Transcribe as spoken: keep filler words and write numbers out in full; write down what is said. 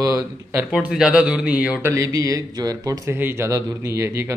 Airport से ज़्यादा दूर नहीं है होटल, ये भी है जो एयरपोर्ट से है, ये ज़्यादा दूर नहीं है। एरिया का।